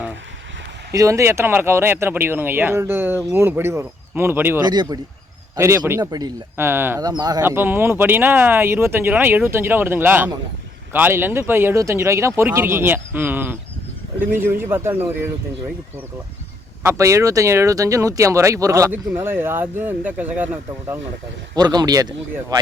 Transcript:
இது வந்து எத்தனை மரக்கா வரும், எத்தனை படி வருங்க ஐயா? 2-3 படி வரும். 3 படி வரும். பெரிய படி. பெரிய படி. சின்ன படி இல்லை. அதான் மாகாணி. அப்போ 3 படினா 25 ரூபானா 75 ரூபா வருதுங்களா? ஆமாங்க. காலையிலேருந்து இப்போ 75 ரூபாய்க்கு தான் பொறுக்கிருக்கீங்க. ம். அப்படி மிஞ்சி மிஞ்சி பார்த்தா இன்னும் ஒரு 75 ரூபாய்க்கு பொறுக்கலாம். அப்போ 75 75 150 ரூபாய்க்கு பொறுக்கலாம். அதுக்கு மேலே அது எந்த கசக்காரனை வித்த போட்டாலும் நடக்காதுங்க. பொறுக்க முடியாது. முடியாது.